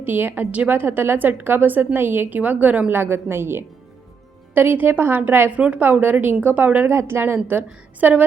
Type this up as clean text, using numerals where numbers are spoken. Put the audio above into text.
अजिबात हाताला चटका बसत नाही आहे किंवा गरम लागत नाही आहे. तर इथे पहा, dry fruit powder, डिंक पावडर घातल्यानंतर सर्व.